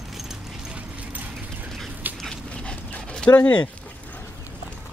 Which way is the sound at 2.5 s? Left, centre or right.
Centre.